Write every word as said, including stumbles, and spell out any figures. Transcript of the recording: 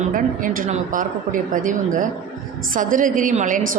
உடன் இன்று நம்ம பார்க்கக்கூடிய பதிவுங்க சதுரகிரி மலைன்னு.